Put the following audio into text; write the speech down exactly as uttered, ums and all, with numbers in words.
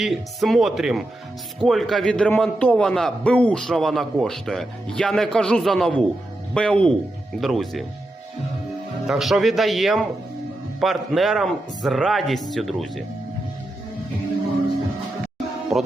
І смотрим, скільки відремонтована беушна вона коштує. Я не кажу за нову, Б У, друзі. Так що віддаємо партнерам з радістю, друзі.